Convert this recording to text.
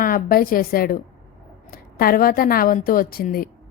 అబ్బాయి చేశాడు. తర్వాత నా వంతు వచ్చింది.